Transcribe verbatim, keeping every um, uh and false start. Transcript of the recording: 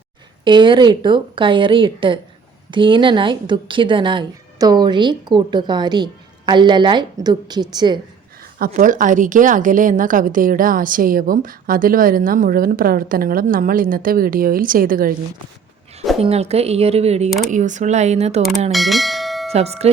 ഏറിയിട്ടു കയറിയിട്ട്. ധീനനായി ദുഃഖിതനായി. തോഴി കൂട്ടുകാരി. അല്ലലായി ദുഃഖിച്ച്. അപ്പോൾ അരികെ അകലെ എന്ന കവിതയുടെ ആശയവും അതിൽ വരുന്ന മുഴുവൻ പ്രവർത്തനങ്ങളും നമ്മൾ ഇന്നത്തെ വീഡിയോയിൽ ചെയ്തു കഴിഞ്ഞു. നിങ്ങൾക്ക് ഈ ഒരു വീഡിയോ യൂസ്ഫുള്ളായി എന്ന് തോന്നുകയാണെങ്കിൽ സബ്സ്ക്രൈബ്.